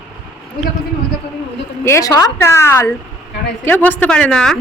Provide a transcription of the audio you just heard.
এ সব টাল, কেউ বসতে পারে না।